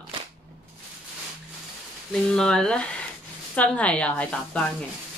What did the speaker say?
另外咧，真係又係搭單嘅。